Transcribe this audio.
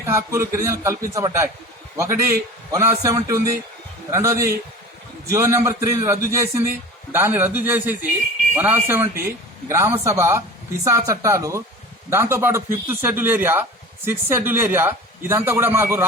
హక్కులు గిరిజనులు కల్పించబడ్డాయి. ఒకటి 170 ఉంది, రెండోది జియో నెంబర్ 3ని రద్దు చేసింది. దాన్ని రద్దు చేసేసి 170 గ్రామ సభ, పిసా చట్టాలు, దాంతోపాటు 5th schedule area, 6th schedule area ఇదంతా కూడా మాకు.